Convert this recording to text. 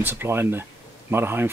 Supplying the motorhome.